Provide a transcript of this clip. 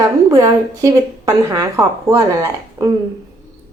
มันเบื่อชีวิตปัญหาครอบครัวนั่นแหละ